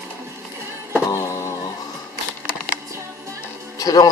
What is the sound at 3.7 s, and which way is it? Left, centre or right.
Music, left.